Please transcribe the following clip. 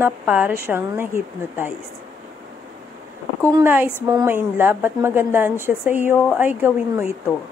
Na para siyang na-hypnotize. Kung nais mong ma-inlove at magandahan siya sa iyo ay gawin mo ito.